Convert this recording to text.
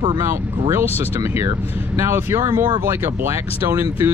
Mount grill system here. Now, if you are more of like a Blackstone enthusiast,